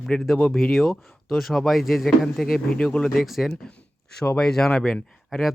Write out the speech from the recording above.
Update দেবো video. তো সবাই যে যেখান থেকে ভিডিওগুলো দেখছেন সবাই জানাবেন। আর।